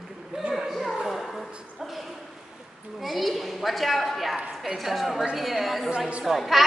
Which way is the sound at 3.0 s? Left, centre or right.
Centre.